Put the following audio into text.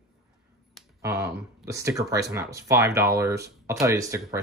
The sticker price on that was $5. I'll tell you the sticker price.